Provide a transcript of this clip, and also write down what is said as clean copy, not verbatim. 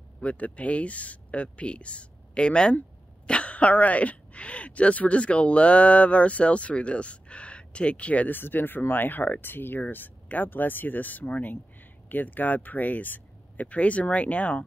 with the pace of peace. Amen? All right. We're just going to love ourselves through this. Take care. This has been from my heart to yours. God bless you this morning. Give God praise. I praise him right now.